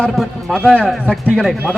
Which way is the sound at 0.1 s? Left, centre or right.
Centre.